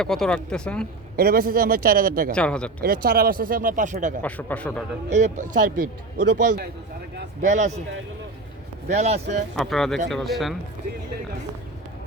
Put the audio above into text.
কত রাখতেছেন? এটা বেচেছে আমরা 4000 টাকা। 4000 টাকা। এটা চারা বেচতেছে আমরা 500 টাকা। 500 টাকা। এই যে 4 ফিট ওটা পল বেল আছে, বেল আছে। আপনারা দেখতে পাচ্ছেন।